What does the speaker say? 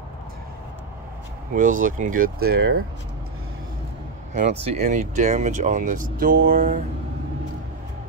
Wheels looking good there. I don't see any damage on this door.